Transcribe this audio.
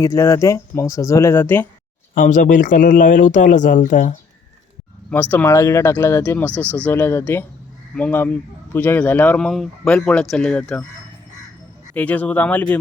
घेतल्या जाते, मग सजवल्या जाते. आमचा बैल कलर लावायला उतावला झालता. मस्त माळा गिळा टाकल्या जाते, मस्त सजवल्या जाते. मग पूजा झाल्यावर मग बैल पोळ्यात चालले जातं. त्याच्यासोबत आम्हाला बी.